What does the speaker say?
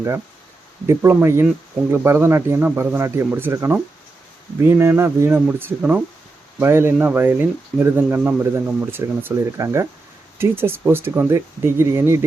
Diploma in உங்களுக்கு பரதநாட்டியம்னா பரதநாட்டியம் முடிச்சிருக்கணும், வீணைனா வீணை முடிச்சிருக்கணும், வயலின்னா வயலின், மிருதங்கம்னா மிருதங்கம் முடிச்சிருக்கணும்னு சொல்லியிருக்காங்க. டீச்சர்ஸ் போஸ்ட்டுக்கு வந்து டிகிரி, எனி.